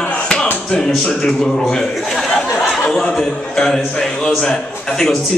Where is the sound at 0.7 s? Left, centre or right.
Centre.